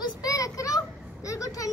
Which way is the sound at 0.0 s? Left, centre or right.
Left.